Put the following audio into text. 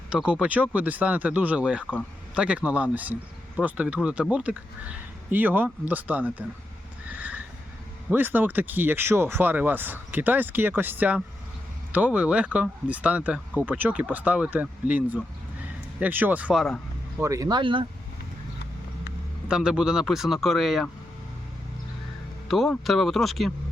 То ковпачок ви дістанете дуже легко, так як на Ланосі. Просто відкрутите болтик і його достанете. Висновок такий: якщо фари у вас китайські, як ось ця, то ви легко дістанете ковпачок і поставите лінзу. Якщо у вас фара оригінальна, там, де буде написано "Корея", то треба трошки.